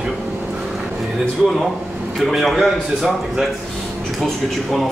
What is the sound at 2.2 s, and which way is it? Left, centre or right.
A man's voice, centre.